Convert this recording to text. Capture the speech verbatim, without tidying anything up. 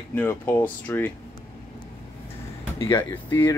New upholstery. You got your theater.